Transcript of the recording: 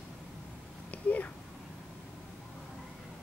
Yeah.